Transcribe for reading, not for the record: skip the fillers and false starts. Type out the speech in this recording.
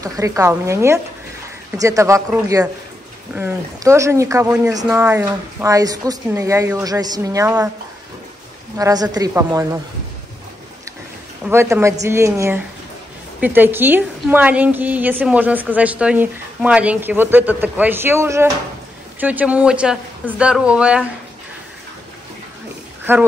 Хряка у меня нет. Где-то в округе тоже никого не знаю. А искусственно я ее уже осеменяла раза три, по-моему. В этом отделении пятаки маленькие, если можно сказать, что они маленькие. Вот это так вообще уже тетя Мотя здоровая.